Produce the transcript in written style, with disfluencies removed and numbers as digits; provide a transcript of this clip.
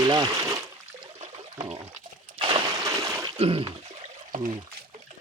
Nila. Oo.